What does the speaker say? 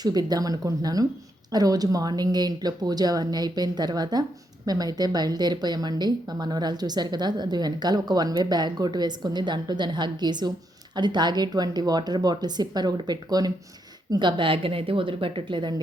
చూపిద్దాం అనుకుంటున్నాను. ఆ రోజు మార్నింగే ఇంట్లో పూజ అవన్నీ అయిపోయిన తర్వాత మేమైతే బయలుదేరిపోయామండి. మా మనవరాలు చూశారు కదా, అది వెనకాల ఒక one way bag ఒకటి వేసుకుంది. దాంట్లో దాని హగ్గీసు, అది తాగేటువంటి water bottle sipper ఒకటి పెట్టుకొని ఇంకా బ్యాగ్ని అయితే వదిలిపెట్టట్లేదండి.